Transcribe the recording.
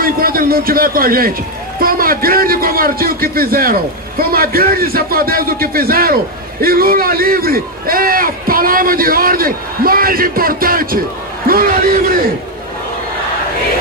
Enquanto ele não estiver com a gente. Foi uma grande covardia o que fizeram. Foi uma grande safadeza o que fizeram. E Lula livre é a palavra de ordem mais importante. Lula livre!